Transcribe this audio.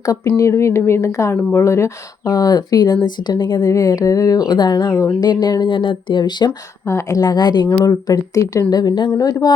പിന്നീട് വീണ്ടും വീണ്ടും കാണുമ്പോഴൊരു ഫീലെന്ന് വെച്ചിട്ടുണ്ടെങ്കിൽ അത് വേറെ ഒരു ഇതാണ്. അതുകൊണ്ട് തന്നെയാണ് ഞാൻ അത്യാവശ്യം എല്ലാ കാര്യങ്ങളും ഉൾപ്പെടുത്തിയിട്ടുണ്ട്. പിന്നെ അങ്ങനെ ഒരുപാട്.